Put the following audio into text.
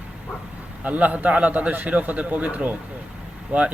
আল্লাহ তাআলা তাদের শিরক হতে পবিত্র। ওয়া।